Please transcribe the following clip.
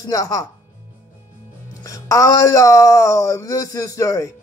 Huh? I love this is story.